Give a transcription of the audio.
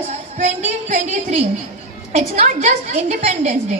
2023. It's not just Independence Day.